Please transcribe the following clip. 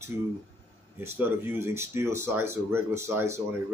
To, instead of using steel sights or regular sights on a